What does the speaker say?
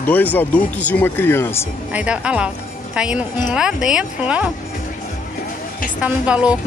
Dois adultos e uma criança. Aí dá, ah lá, tá indo um lá dentro, lá. Está num valor.